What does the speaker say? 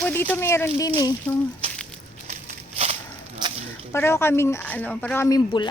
O, dito meron din eh. Yung pareho kaming bula.